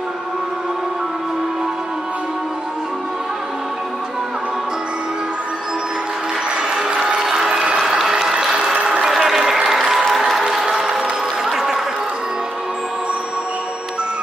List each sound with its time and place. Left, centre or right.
6.7 s music: right
7.2 s applause: centre
9.0 s applause: centre